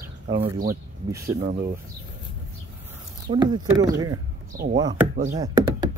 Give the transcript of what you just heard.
I don't know if you want to be sitting on those. What does it fit over here? Oh wow, look at that.